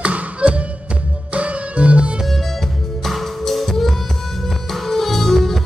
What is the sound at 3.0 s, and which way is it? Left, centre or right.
Music, centre.